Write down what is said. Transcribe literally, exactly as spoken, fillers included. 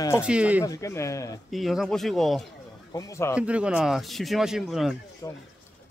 혹시 있겠네. 이 영상 보시고 법무사 힘들거나 심심하신 분은 좀.